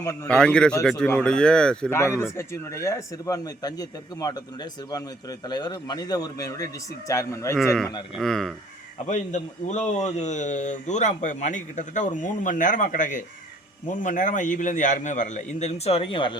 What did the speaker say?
காங்கிரஸ் கட்சியினுடைய சிறுபான்மை காங்கிரஸ் கட்சியினுடைய சிறுபான்மை தஞ்சை தெற்கு மாவட்டத்தினுடைய சிறுபான்மைத்துறை தலைவர், மனித உரிமையினுடைய district chairman, wise சேர்மனாக இருக்கேன். அப்போ இந்த இவ்வளோ தூரம் இப்போ மணி கிட்டத்தட்ட ஒரு 3 மணி நேரமாக கிடக்கு. 3 மணி நேரமாக ஈபிலேருந்து யாருமே வரல. இந்த நிமிஷம் வரைக்கும் வரல.